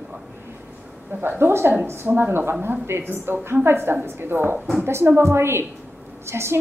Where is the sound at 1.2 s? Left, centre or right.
Right.